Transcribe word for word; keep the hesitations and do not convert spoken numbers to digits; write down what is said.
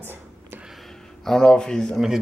I don't know if he's, I mean, he's